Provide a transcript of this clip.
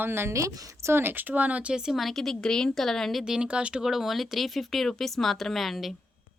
బాగుందండి. So next one వచ్చేసి మనకి ఇది గ్రీన్ కలర్ అండి. దీని కాస్ట్ కూడా ఓన్లీ 350 రూపీస్ మాత్రమే అండి.